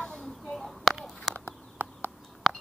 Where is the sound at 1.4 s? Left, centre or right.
Right.